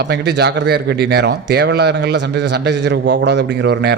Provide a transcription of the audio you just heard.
அப்பங்கிட்ட ஜாக்கிரதையாக இருக்க வேண்டிய நேரம். தேவையில்லாத இடங்களில் சண்டை சச்சரவு போகக்கூடாது அப்படிங்கிற ஒரு நேரம்.